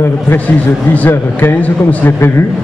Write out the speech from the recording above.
Précise 10h15 comme c'était prévu.